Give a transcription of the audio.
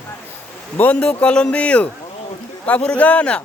বন্ধু কলম্বীয় পাপুর গানা।